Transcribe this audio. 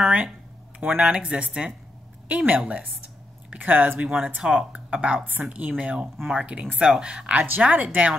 Current or non-existent email list, because we want to talk about some email marketing. So I jotted down